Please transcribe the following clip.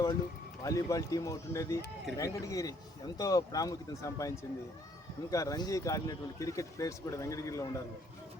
వాళ్ళు volleyball team ఒకటి ఉండేది. వెంకటగిరి ఎంతో ప్రాముఖ్యతను సంపాదించింది. ఇంకా రంజీకి ఆడినటువంటి క్రికెట్ ప్లేయర్స్ కూడా వెంకటగిరిలో ఉండాలి.